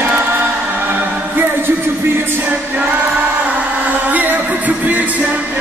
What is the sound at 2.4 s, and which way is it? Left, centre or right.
Music, right.